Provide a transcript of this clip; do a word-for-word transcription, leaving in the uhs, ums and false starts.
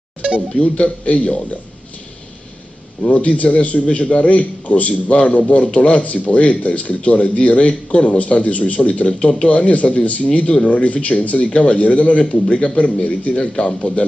Computer e yoga. Una notizia adesso invece da Recco. Silvano Bortolazzi, poeta e scrittore di Recco, nonostante i suoi soli trentotto anni, è stato insignito dell'onorificenza di Cavaliere della Repubblica per meriti nel campo della